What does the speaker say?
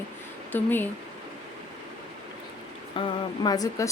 तुम्ही माझं.